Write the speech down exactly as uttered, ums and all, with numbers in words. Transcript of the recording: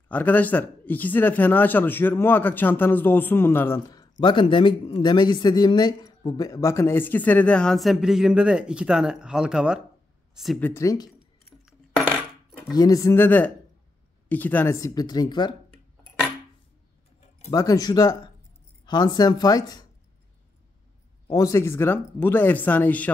Arkadaşlar, ikisi de fena çalışıyor. Muhakkak çantanızda olsun bunlardan. Bakın, demek, demek istediğim ne? Bu, bakın, eski seride Hansen Pilgrim'de de iki tane halka var. Split ring. Yenisinde de iki tane split ring var. Bakın, şu da Hansen Fight on sekiz gram. Bu da efsane iş.